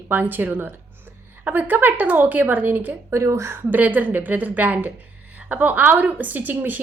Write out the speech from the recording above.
വാങ്ങിച്ചു തരുമെന്ന് പറഞ്ഞു. അപ്പോൾ ഇക്ക പെട്ടെന്ന് ഓക്കെ പറഞ്ഞ് എനിക്ക് ഒരു ബ്രദർ ബ്രാൻഡ്. അപ്പോൾ ആ ഒരു സ്റ്റിച്ചിങ് മെഷീൻ.